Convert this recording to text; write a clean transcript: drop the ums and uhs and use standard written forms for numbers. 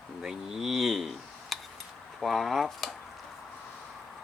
นี่ ว้าบ